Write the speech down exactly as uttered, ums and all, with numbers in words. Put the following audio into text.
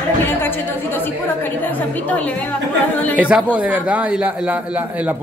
Tiene el cachetoncito así, puro carita de sapito, y le ve vacunas. El sapo, de verdad, y la, la, la, la